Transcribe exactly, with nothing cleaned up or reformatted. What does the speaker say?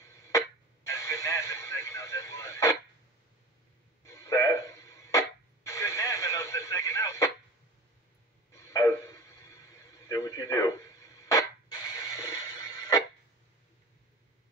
Had a good nap in the second out, that's why. That? Good nap enough the second out. As do what you do.